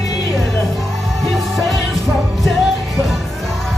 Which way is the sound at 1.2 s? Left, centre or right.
Centre.